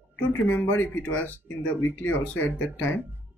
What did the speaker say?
Don't remember if it was in the weekly also at that time.